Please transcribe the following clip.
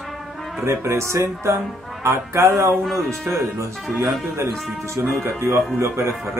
Representan a cada uno de ustedes, los estudiantes de la institución educativa Julio Pérez Ferrer.